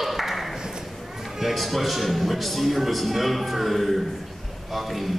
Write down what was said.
Next question. Which senior was known for pocketing